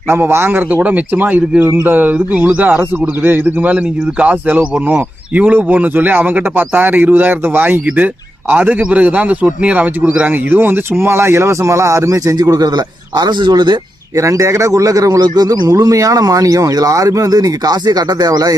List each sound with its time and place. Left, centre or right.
0.1 s speech: right
14.2 s a man's voice: right